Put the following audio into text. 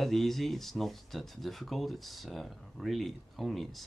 That easy, it's not that difficult, it's really only